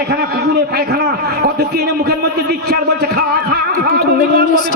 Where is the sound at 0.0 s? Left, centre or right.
Right.